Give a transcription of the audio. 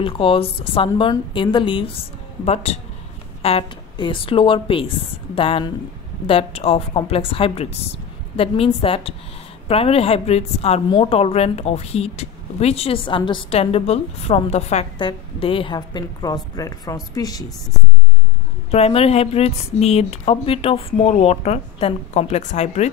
Will cause sunburn in the leaves, but at a slower pace than that of complex hybrids. That means that primary hybrids are more tolerant of heat, which is understandable from the fact that they have been crossbred from species. Primary hybrids need a bit of more water than complex hybrids.